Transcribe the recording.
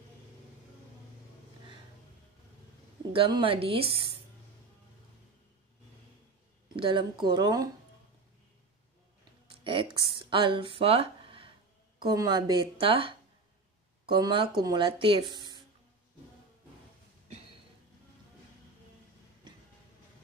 Gamma dis dalam kurung X alfa, koma beta, koma kumulatif.